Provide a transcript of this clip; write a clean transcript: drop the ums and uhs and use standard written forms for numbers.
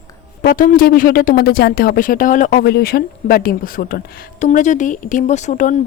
প্রথম যে বিষয়টা তোমাদের জানতে হবে সেটা হলো ওভলিউশন বা ডিম্বস্ফোটন। তোমরা যদি ডিম্বস্ফোটন